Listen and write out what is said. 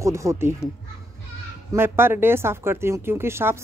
को धोती हूँ, मैं पर डे साफ़ करती हूँ, क्योंकि साफ़।